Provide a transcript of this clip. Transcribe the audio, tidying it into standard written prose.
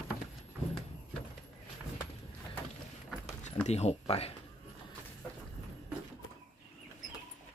ชั้นที่ 6 ไป